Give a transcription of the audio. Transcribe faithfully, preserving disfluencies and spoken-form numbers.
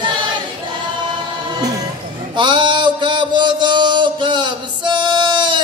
Au kabodo kabsai.